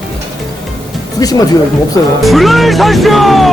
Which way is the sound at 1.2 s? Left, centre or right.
Centre.